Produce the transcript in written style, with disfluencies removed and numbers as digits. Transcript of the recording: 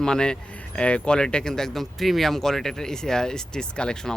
মানে কোয়ালিটিটা কিন্তু একদম প্রিমিয়াম কোয়ালিটির একটা স্টিচ কালেকশন।